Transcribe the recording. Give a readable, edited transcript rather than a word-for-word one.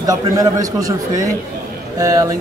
Da primeira vez que eu surfei, ela.